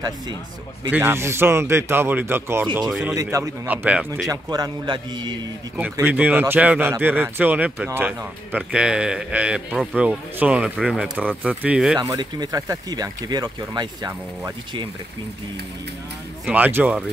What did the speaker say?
Tal senso. Vediamo. Quindi ci sono dei tavoli d'accordo? Sì, ci sono dei tavoli, aperti. Non c'è ancora nulla di concreto. Quindi non c'è una direzione perché, no. Perché è proprio, sono le prime trattative. Siamo alle prime trattative, è anche vero che ormai siamo a dicembre, quindi insomma, maggio arriva.